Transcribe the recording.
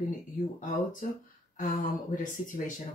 You out with a situation.